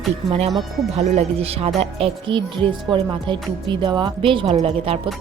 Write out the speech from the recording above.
মানে আমার খুব ভালো লাগে যে সাদা একই ড্রেস পরে মাথায় টুপি দেওয়া, বেশ ভালো লাগে। তারপর।